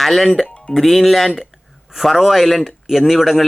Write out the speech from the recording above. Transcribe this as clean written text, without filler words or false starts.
Aland, Greenland, Faroe Island എന്നിവിടങ്ങളിൽ.